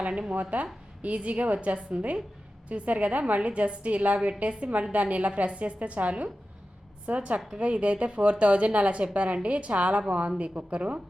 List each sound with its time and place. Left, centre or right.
0.0 s a woman's voice: right